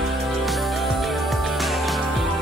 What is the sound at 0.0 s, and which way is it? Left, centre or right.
Music, centre.